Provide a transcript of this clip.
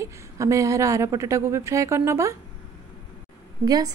ଆମେ ଏହାର ଆର ପଟଟାକୁ ବି ଫ୍ରାଏ କରିନେବା। ଗ୍ୟାସ୍।